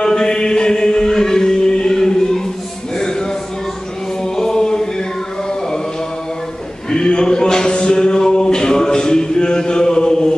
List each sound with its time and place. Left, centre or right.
0.0 s chant: centre
3.0 s music: centre
4.2 s chant: centre
6.9 s a sound: centre